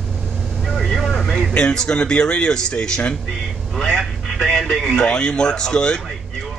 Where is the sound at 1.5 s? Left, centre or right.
Left.